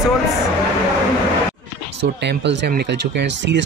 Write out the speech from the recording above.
सो temple से हम निकल चुके हैं। सीरियस।